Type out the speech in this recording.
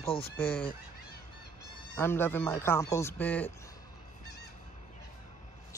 Compost bed. I'm loving my compost bed.